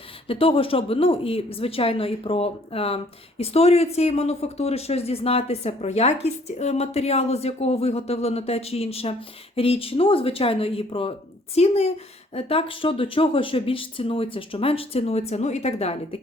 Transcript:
Для того, щоб, ну і, звичайно, і про історію цієї мануфактури щось дізнатися, про якість матеріалу, з якого виготовлено те чи інша річ, ну, звичайно, і про ціни, так, що до чого, що більш цінується, що менш цінується, ну і так далі.